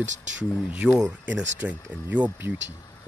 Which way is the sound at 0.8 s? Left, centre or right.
Centre.